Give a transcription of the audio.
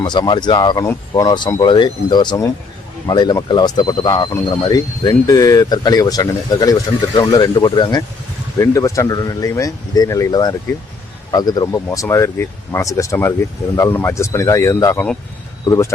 நம்ம சமாளித்து தான் ஆகணும். போன வருஷம் போலவே இந்த வருஷமும் மழையில் மக்கள் அவஸ்தைப்பட்டு தான் ஆகணுங்கிற மாதிரி ரெண்டு தற்காலிக பஸ் ஸ்டாண்டுமே, தற்காலிக பஸ் ஸ்டாண்டு திருச்செந்தூரில் ரெண்டு போட்டிருக்காங்க. ரெண்டு பஸ் ஸ்டாண்டோட நிலையுமே இதே நிலையில தான் இருக்குது. பார்க்கறது ரொம்ப மோசமாகவே இருக்குது. மனசு கஷ்டமாக இருக்குது. இருந்தாலும் நம்ம அட்ஜஸ்ட் பண்ணி தான் இருந்தாகணும். புது பஸ்.